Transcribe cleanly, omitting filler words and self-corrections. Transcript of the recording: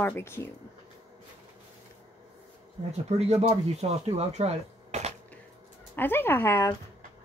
Barbecue. That's a pretty good barbecue sauce, too. I've tried it. I think I have.